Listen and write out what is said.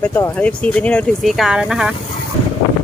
ไปต่อค่ะ FC ตอนนี้เราถึงเซกาแล้วนะคะ